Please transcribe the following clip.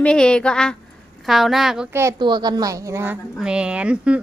ไม่เฮก็อ่ะ คราวหน้าก็แก้ตัวกันใหม่นะคะ แม่น